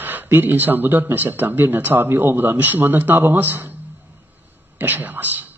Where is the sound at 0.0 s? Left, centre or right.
Right.